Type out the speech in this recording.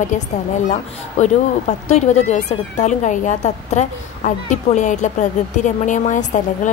പറ്റിയ സ്ഥലമല്ല. ഒരു 10-20 ദിവസം എടുത്താലും കഴിയാത്ത അത്ര അടിപൊളിയായിട്ടുള്ള പ്രകൃതി രമണീയമായ സ്ഥലങ്ങൾ.